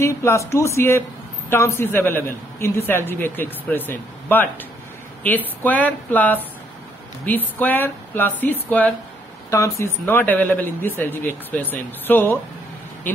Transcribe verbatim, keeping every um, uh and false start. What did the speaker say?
Plus two C A terms is available in this algebraic expression, but a square plus b square plus c square terms is not available in this algebraic expression. So